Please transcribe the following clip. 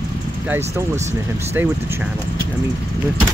Guys, don't listen to him. Stay with the channel. I mean,